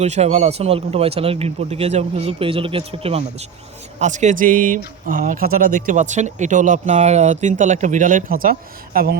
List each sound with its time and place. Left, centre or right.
0.0 s speech: right